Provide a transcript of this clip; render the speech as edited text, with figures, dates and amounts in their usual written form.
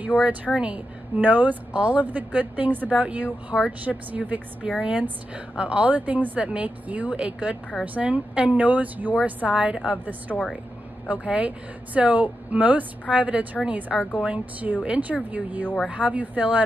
Your attorney knows all of the good things about you, hardships you've experienced, all the things that make you a good person, and knows your side of the story. Okay, so most private attorneys are going to interview you or have you fill out